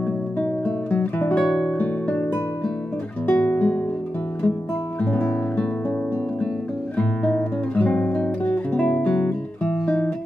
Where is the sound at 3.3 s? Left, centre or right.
Left.